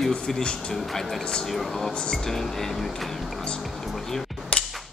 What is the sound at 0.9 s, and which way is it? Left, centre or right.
Speech, centre.